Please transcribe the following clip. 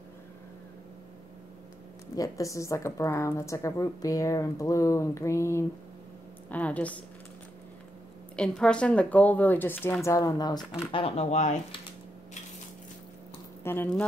Yet this is like a brown. That's like a root beer and blue and green. And I just, in person, the gold really just stands out on those. I don't know why. Then another.